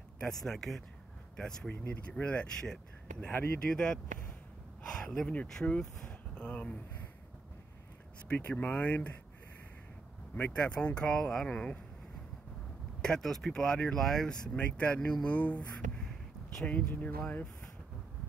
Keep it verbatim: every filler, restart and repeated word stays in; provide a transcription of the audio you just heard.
That's not good. That's where you need to get rid of that shit. And how do you do that? Live in your truth. Um, speak your mind. Make that phone call. I don't know. Cut those people out of your lives. Make that new move. Change in your life.